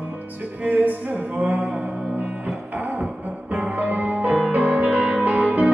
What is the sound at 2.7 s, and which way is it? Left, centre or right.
Music, right.